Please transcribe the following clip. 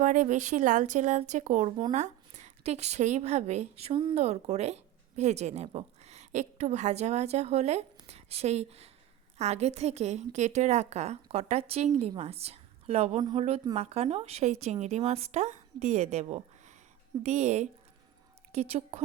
এবারে বেশি লালচে লালচে করব না, ঠিক সেইভাবে সুন্দর করে ভেজে নেব। একটু ভাজা ভাজা হলে সেই আগে থেকে কেটে রাখা কটা চিংড়ি মাছ, লবণ হলুদ মাখানো সেই চিংড়ি মাছটা দিয়ে দেব। দিয়ে কিছুক্ষণ।